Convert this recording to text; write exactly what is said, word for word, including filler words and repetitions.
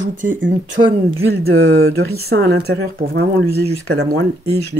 Ajouté une tonne d'huile de, de ricin à l'intérieur pour vraiment l'user jusqu'à la moelle et je l'ai